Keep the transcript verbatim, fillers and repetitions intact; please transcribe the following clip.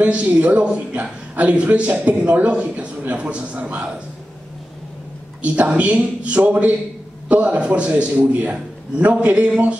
Ideológica, a la influencia tecnológica sobre las Fuerzas Armadas y también sobre todas las fuerzas de seguridad. No queremos.